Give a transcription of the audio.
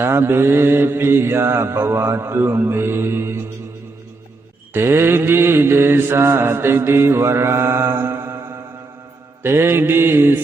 Sabbe piyā bhavantu me. Diṭṭhi tejā diṭṭhi varā diṭṭhi.